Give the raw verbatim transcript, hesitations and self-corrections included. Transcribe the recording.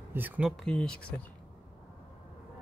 Здесь кнопки есть, кстати.